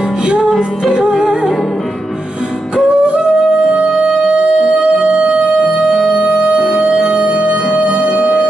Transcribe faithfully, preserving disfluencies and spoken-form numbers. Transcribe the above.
You're feeling good.